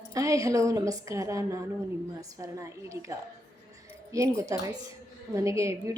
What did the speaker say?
Hi, hello, ನಮಸ್ಕಾರ. ನಾನು ನಿಮ್ಮ ಸ್ವರ್ಣ ಈಡಿಗ. ಏನು ಗೊತ್ತಾ ಗೈಸ್, ನನಗೆ ವಿಡಿಯೋ.